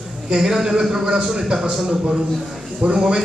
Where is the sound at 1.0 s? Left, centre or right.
Right.